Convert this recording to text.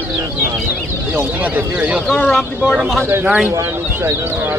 Young thing I take care of you. Gonna ramp the border, man. 9.